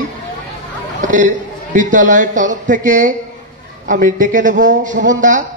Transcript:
বিদ্যালয়ের তরফ থেকে আমি ডেকে নেব শোভনদা।